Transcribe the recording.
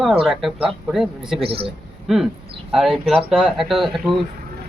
আর ওরা একটা fill up করে রিসিপ্ট রেখে দেবে। আর এই ফিল আপটা একটা একটু।